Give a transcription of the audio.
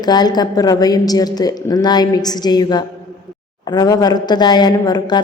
1/4 cup റവയും ചേർത്ത് നന്നായി മിക്സ് ചെയ്യുക. റവ വറുത്തതായാലും.